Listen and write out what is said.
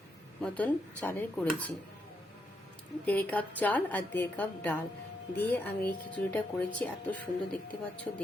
মতন চালের করেছি। 1.5 কাপ চাল আর 1.5 কাপ ডাল দিয়ে আমি এই খিচুড়িটা করেছি। এত সুন্দর দেখতে পাচ্ছ।